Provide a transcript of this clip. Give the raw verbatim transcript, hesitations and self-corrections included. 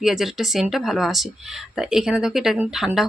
পেঁয়াজের একটা সেন্টটা ভালো আসে। তা এখানে দেখো এটা কিন্তু ঠান্ডা।